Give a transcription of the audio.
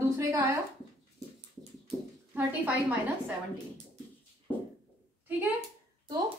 दूसरे का आया 35 माइनस 17, ठीक है। तो